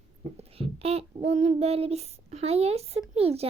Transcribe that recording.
Bunu böyle bir... Hayır, sıkmayacağım.